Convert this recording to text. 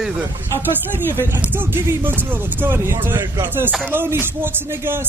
А последнее время, а кто Гиви Моторола? Кто они? Это Сталлоне, Шварценеггер,